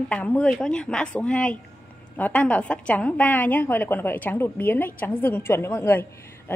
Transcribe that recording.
80 các nhá, mã số 2. Đó, tam bảo sắc trắng va nhá, hoặc là còn gọi là trắng đột biến đấy, trắng rừng chuẩn cho mọi người. Đó,